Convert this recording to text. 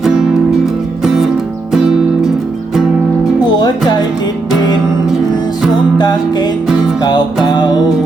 หัวใจติดดิน สวมกางเกงเก่าๆ